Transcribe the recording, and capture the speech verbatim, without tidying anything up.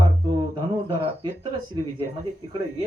तो धनुर्धरा तेत्र श्री विजय, म्हणजे तिकडे.